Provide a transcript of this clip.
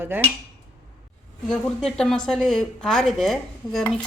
ಈಗ ಹುರಿದಿಟ್ಟ ಮಸಾಲೆ ಆರಿದೆ. ಈಗ ಮಿಕ್ಸಿ.